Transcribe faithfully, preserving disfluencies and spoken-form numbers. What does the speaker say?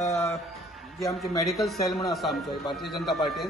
जी आमची medical sale म्हणून आसा आमचे भारतीय जनता पार्टीन.